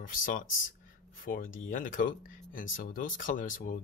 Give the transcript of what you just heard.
Of sorts for the undercoat, and so those colors will